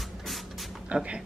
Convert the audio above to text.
Okay.